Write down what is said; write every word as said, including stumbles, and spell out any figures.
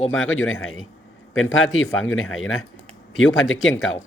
ออกมาก็อยู่ในไห เป็นพระที่ฝังอยู่ในไหนะ ผิวพรรณจะเกลี้ยงเก่า